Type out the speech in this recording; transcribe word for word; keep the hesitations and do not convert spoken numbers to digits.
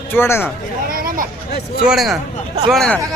Chuadanga, Chuadanga, Chuadanga.